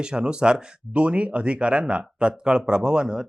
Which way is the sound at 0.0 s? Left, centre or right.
Right.